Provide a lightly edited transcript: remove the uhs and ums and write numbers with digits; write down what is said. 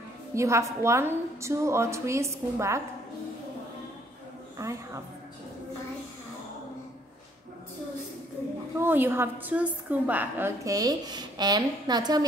You have one, two, or three school bag? I have. I have two school bags. Oh, you have two school bag. Okay. And now tell me.